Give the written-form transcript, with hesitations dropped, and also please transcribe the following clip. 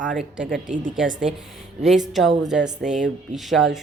আরেকটা ঘাট এদিকে আছে, রেস্ট হাউস আছে বিশাল।